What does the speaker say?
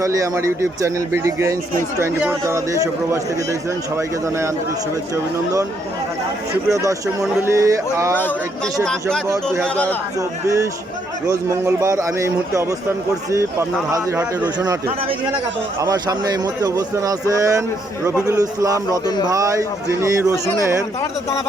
আমার YouTube channel BD Grains News 24 যারা দেশ ও প্রবাস থেকে দেখছেন সবাইকে জানাই আন্তরিক শুভেচ্ছা অভিনন্দন। সুপ্রিয় দর্শক মণ্ডলী, আজ 31শে ডিসেম্বর 2024 রোজ মঙ্গলবার। আমি এই মুহূর্তে অবস্থান করছি পাবনার হাজিরহাটে রসুনহাটে। আমার সামনে এই মুহূর্তে অবস্থান আছেন রফিকুল ইসলাম রতন ভাই, যিনি রসুনের।